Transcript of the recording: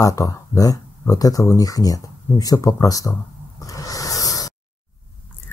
Да? Вот этого у них нет. Ну, все по-простому.